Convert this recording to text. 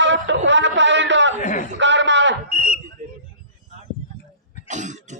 1 point Karmal.